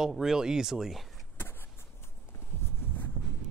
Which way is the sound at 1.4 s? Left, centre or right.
Left.